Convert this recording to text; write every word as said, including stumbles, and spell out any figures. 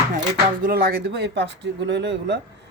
হ্যাঁ, এই পার্টসগুলো লাগিয়ে দেবো। এই পার্টসগুলো হলো এগুলো।